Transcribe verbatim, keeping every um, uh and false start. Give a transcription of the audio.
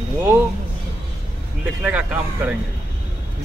वो लिखने का काम करेंगे।